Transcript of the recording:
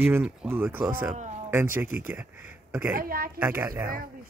Even a little close up and shaky. Okay, Oh, yeah, I got it now.